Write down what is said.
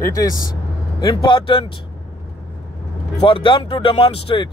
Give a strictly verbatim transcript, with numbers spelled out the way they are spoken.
It is important for them to demonstrate.